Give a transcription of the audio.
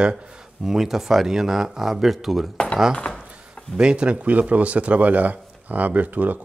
Muita farinha na abertura, tá? Bem tranquila para você trabalhar a abertura.